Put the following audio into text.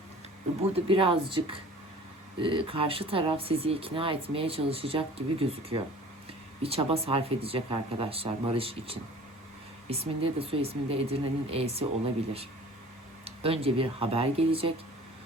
Burada birazcık karşı taraf sizi ikna etmeye çalışacak gibi gözüküyor. Bir çaba sarf edecek arkadaşlar barış için. İsminde ya da soy isminde Edirne'nin E'si olabilir. Önce bir haber gelecek.